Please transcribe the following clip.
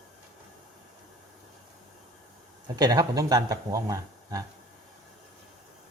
สังเกตนะครับผมต้องดันจากหัวออกมานะ